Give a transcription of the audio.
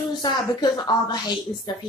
Suicide because of all the hate and stuff.